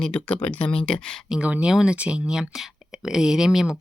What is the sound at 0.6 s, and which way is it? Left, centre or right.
Speech, left.